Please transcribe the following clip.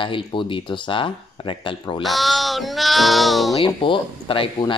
Dahil po dito sa rectal prolapse. Oh, no! So, ngayon po, try po natin.